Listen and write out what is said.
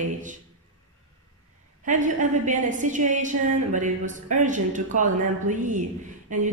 Have you ever been in a situation where it was urgent to call an employee and you